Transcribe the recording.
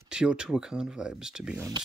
Teotihuacan vibes, to be honest.